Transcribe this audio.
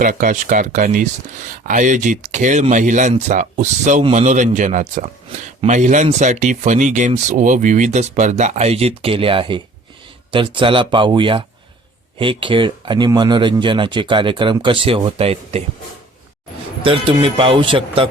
प्रकाश कारखानीस आयोजित खेळ महिलांचा उत्सव मनोरंजनाचा, महिलांसाठी फनी गेम्स व विविध स्पर्धा आयोजित केले आहे. तर चला पाहूया हे खेळ आणि मनोरंजनाचे कार्यक्रम कसे होत आहेत ते. तर तुम्ही पाहू शकता.